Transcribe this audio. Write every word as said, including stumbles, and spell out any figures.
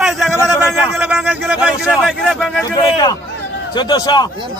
চোদ্দশো।